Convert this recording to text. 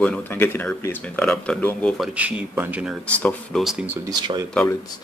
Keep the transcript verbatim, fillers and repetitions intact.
Going out and getting a replacement adapter. Don't go for the cheap and generic stuff. Those things will destroy your tablets.